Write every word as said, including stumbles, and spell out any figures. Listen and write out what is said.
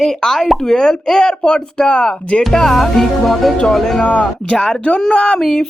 এই I twelve এয়ারপডসটা, যেটা ঠিকভাবে চলে না, যার জন্য আমি।